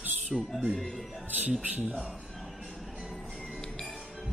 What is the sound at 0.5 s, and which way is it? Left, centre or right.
Music, centre.